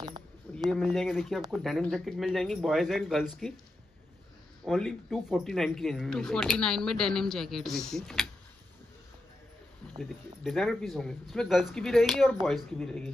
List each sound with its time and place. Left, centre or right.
0.0 s a sound: centre
0.7 s speech: centre
4.6 s speech: centre
9.9 s speech: centre